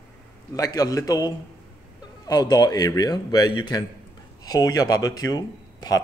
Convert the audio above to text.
Like a little outdoor area where you can hold your barbecue party.